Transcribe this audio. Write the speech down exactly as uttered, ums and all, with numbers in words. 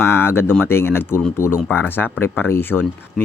Maaga dumating ay nagtulong-tulong para sa preparation.